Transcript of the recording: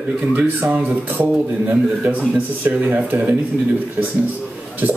We can do songs with cold in them that doesn't necessarily have to have anything to do with Christmas. Just